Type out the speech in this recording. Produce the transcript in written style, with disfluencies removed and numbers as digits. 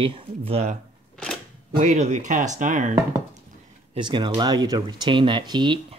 The weight of the cast iron is going to allow you to retain that heat.